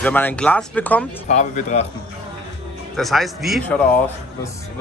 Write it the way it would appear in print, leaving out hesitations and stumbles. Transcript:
Wenn man ein Glas bekommt, Farbe betrachten. Das heißt wie? Wie schaut er aus? Was